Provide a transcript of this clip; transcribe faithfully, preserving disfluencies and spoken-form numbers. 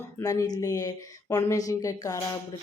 ನಾನಿಲ್ಲಿ ಒಣಮೆಣ್ಸಿನ್ಕಾಯಿ ಖಾರ ಆಗ್ಬಿಡುತ್ತೆ.